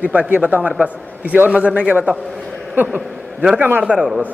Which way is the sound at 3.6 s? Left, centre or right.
Right.